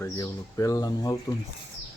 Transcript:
જે ઓલું પહેલાંનું આવતું ને.